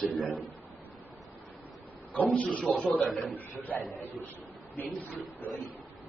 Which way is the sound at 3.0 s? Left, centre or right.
Centre.